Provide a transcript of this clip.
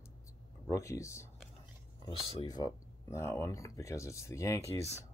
Rookies. We'll sleeve up that one because it's the Yankees.